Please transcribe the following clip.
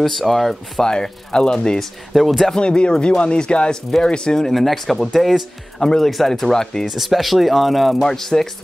Are fire. I love these. There will definitely be a review on these guys very soon in the next couple days. I'm really excited to rock these, especially on March 6th.